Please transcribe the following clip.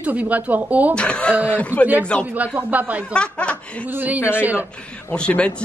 Taux vibratoire haut, Hitler, taux vibratoire bas par exemple. Voilà. Pour vous donner une échelle. Exemple. On schématise.